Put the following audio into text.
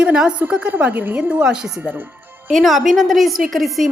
ಜೀವನ ಸುಖಕರವಾಗಿರಲಿ ಎಂದು ಆಶಿಸಿದರು. ಇನ್ನು ಅಭಿನಂದನೆ ಸ್ವೀಕರಿಸಿ.